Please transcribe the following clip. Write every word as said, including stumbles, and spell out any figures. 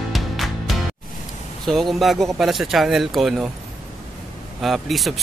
So kung bago ka pala sa channel ko, no, uh, please subscribe.